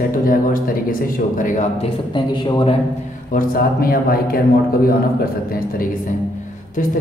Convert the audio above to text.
Set हो जाएगा और इस तरीके से शो करेगा। आप देख सकते हैं कि शो हो रहा है। और साथ में ही आप आई केयर मोड को भी ऑन ऑफ कर सकते हैं इस तरीके से। तो इस